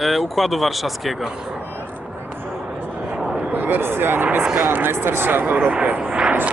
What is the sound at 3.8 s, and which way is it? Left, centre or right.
Speech, right.